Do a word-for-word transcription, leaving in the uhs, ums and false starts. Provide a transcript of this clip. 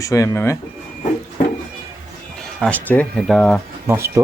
MMA আসছে, এটা নষ্ট।